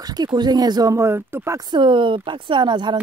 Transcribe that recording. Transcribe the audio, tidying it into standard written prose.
그렇게 고생해서 뭐 또 박스 하나 사는.